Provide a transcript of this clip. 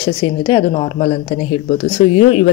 ಏನಿದೆ ಅದು ನಾರ್ಮಲ್ ಅಂತಲೇ ಹೇಳ್ಬೋದು. ಸೊ ಇದು.